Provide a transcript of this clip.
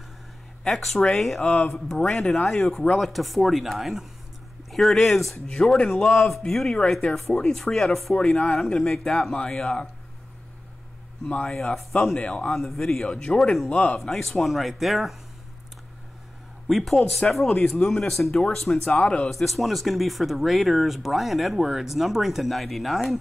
X-ray of Brandon Aiyuk, relic to 49. Here it is, Jordan Love, beauty right there, 43 out of 49. I'm going to make that my thumbnail on the video. Jordan Love, nice one right there. We pulled several of these Luminous Endorsements autos. This one is going to be for the Raiders, Bryan Edwards, numbering to 99.